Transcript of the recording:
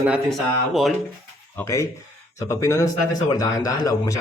Natin sa wall. Okay? So pag pinunas natin sa wall, dahan-dahan lang, huwag masyado.